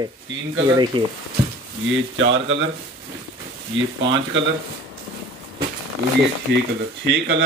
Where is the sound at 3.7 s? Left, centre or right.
Right.